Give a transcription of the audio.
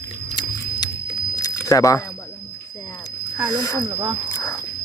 แซ่บปะ แซ่บ ขายลงกลุ่มหรือเปล่า?